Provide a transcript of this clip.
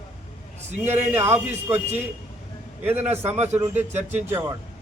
సింగరేణి ఆఫీస్కి వచ్చి ఏదైనా సమస్యలు ఉంటే చర్చించేవాడు.